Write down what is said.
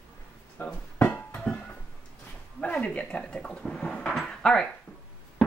So, but I did get kind of tickled. All right.